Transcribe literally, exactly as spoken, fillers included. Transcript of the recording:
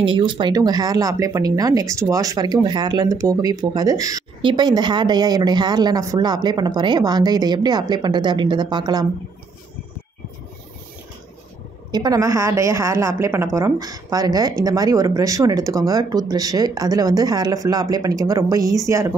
நீங்கள் யூஸ் பண்ணிவிட்டு உங்கள் ஹேரில் அப்ளை பண்ணிங்கன்னா நெக்ஸ்ட் வாஷ் வரைக்கும் உங்கள் ஹேர்லேருந்து போகவே போகாது. இப்போ இந்த ஹேர் டையை என்னுடைய ஹேரில் நான் ஃபுல்லாக அப்ளை பண்ண போகிறேன். வாங்க இதை எப்படி அப்ளை பண்ணுறது அப்படின்றத பார்க்கலாம். இப்போ நம்ம ஹேர் டையை ஹேரில் அப்ளை பண்ண போகிறோம். பாருங்கள், இந்த மாதிரி ஒரு ப்ரஷ் ஒன்று எடுத்துக்கோங்க, டூத் ப்ரஷ்ஷு. அதில் வந்து ஹேரில் ஃபுல்லாக அப்ளை பண்ணிக்கோங்க. ரொம்ப ஈஸியாக இருக்கும்.